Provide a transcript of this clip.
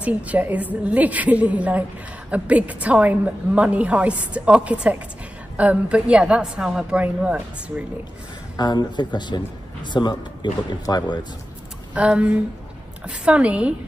Teacher is literally like a big time money heist architect. But yeah, that's how her brain works, really. And fifth question, sum up your book in 5 words. Funny.